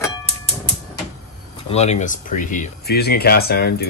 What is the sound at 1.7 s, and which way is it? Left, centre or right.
Speech, centre.